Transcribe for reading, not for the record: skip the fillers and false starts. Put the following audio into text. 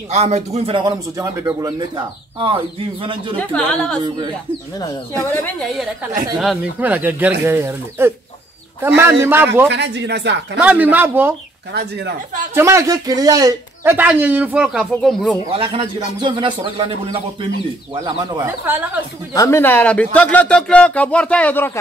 Ah, mais dugu in fana kɔnɔ muso caman bɛ bɛɛ bolo ne ta. Ah, nin fana jo de Ne fa, Ala ka sugu diya. Siɲɛ wɛrɛ bɛ ɲɛ i yɛrɛ kana sa. Ah, nin kun bɛna kɛ gɛrɛgɛrɛ yɛrɛ de. Ka maa min m'a bɔ. Kana jiginna sa. Maa min m'a bɔ. Kana jiginna. Cɛ mana kɛ keleya ye, e t'a ɲɛɲini fɔlɔ k'a fɔ ko mun don. Wala kana jiginna, muso in fana sɔrɔ dilan ne bolo i n'a fɔ PMI de. Wala a ma nɔgɔya. Ne fa, Ala ka sugu diya. Amina yarabi. Tɔkilo tɔkilo ka bɔrɔtɔ ye dɔrɔn.